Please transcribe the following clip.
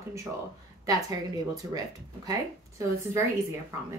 Control. That's how you're gonna be able to riff, okay? So this is very easy, I promise.